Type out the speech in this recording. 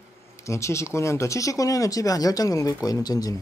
이건 79년도, 79년은 집에 한 10장 정도 있고, 이런 전지는.